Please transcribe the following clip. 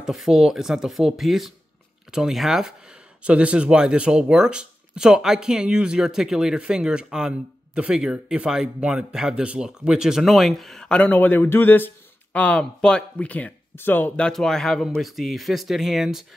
It's not the full piece. It's only half. So this is why this all works. So I can't use the articulated fingers on the figure if I want to have this look, which is annoying. I don't know why they would do this, but we can't. So that's why I have them with the fisted hands.